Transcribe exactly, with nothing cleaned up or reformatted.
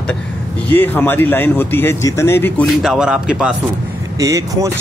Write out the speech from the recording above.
ये हमारी लाइन होती है। जितने भी कूलिंग टावर आपके पास हो, एक हो।